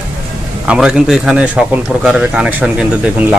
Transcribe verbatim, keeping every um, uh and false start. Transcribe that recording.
আমরা কিন্তু এখানে সকল প্রকারের কানেকশন কিন্তু দেখুন।